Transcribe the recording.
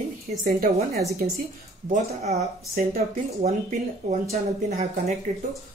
Center 1, as you can see, both center pin, one pin, one channel pin have connected to.